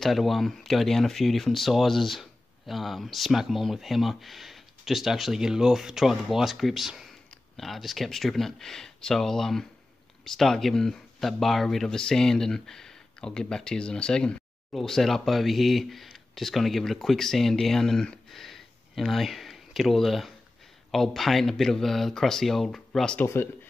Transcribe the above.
Had to go down a few different sizes, smack them on with hammer, just to actually get it off. Tried the vice grips, just kept stripping it. So I'll start giving that bar a bit of a sand, and I'll get back to you in a second. All set up over here, just going to give it a quick sand down and, you know, get all the old paint and a bit of crusty old rust off it.